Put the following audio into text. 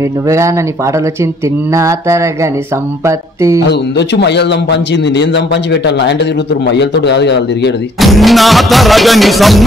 నువ్వేగా నీ పాటలు వచ్చింది తిన్నా తరగని సంపత్తి. అది ఉందొచ్చు, మయ్యలు సంపాదించింది, నేను సంపాదించి పెట్టాలి. నా ఇంట తిరుగుతారు, మయ్యలతో కాదు కదా తిరిగేది. తిన్నా తరగని.